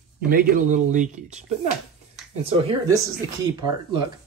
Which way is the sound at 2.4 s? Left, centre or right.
Right.